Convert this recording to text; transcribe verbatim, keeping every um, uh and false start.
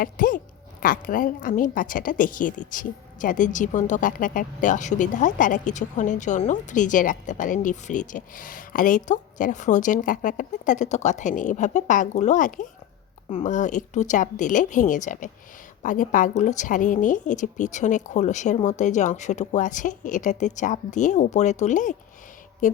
কাঁকড়ার আমি বাছাটা দেখিয়ে দিচ্ছি। যাদের জীবন্ত কাঁকড়া কাটতে অসুবিধা হয় তারা কিছুক্ষণের জন্য ফ্রিজে রাখতে পারেন, ডিপ ফ্রিজে। আর এই তো যারা ফ্রোজেন কাঁকড়া কাটবেন তাদের তো কথাই নেই, এভাবে পাগুলো আগে একটু চাপ দিলে ভেঙে যাবে। আগে পাগুলো ছাড়িয়ে নিয়ে এই যে পিছনে খোলসের মতো যে অংশটুকু আছে এটাতে চাপ দিয়ে উপরে তুলে।